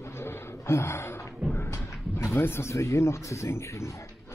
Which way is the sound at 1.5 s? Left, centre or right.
Left.